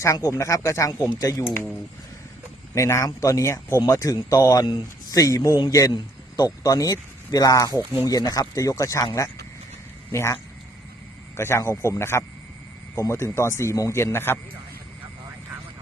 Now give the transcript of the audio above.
ชังผมนะครับ กระชังผมจะอยู่ ในน้ำตอนนี้ผมมาถึงตอน4โมงเย็นตกตอนนี้เวลา6โมงเย็นนะครับ จะยกกระชังแล้ว นี่ฮะ กระชังของผมนะครับ ผมมาถึงตอน4โมงเย็นนะครับ